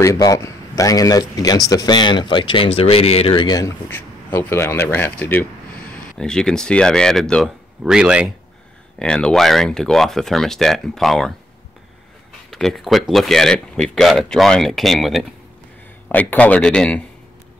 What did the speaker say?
About banging that against the fan if I change the radiator again, which hopefully I'll never have to do. As you can see, I've added the relay and the wiring to go off the thermostat and power. To get a quick look at it, we've got a drawing that came with it. I colored it in.